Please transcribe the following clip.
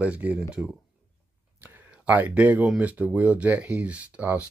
Let's get into it. All right, there go Mr. Wheeljack. He's